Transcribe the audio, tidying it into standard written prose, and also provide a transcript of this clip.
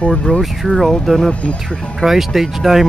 Ford Roadster all done up in Tristage diamond.